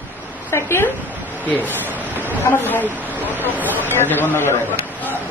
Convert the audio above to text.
শাকিল। কে? আমার ভাই। এই যে বন্ধ করে।